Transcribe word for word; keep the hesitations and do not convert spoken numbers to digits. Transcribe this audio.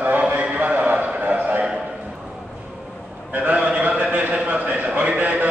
のホーム駅までお待ちください。ただいまにばん線停車します電車、ホリデー。